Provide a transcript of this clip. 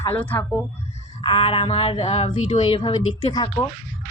ভালো থাকো, আর আমার ভিডিও এভাবে দেখতে থাকো।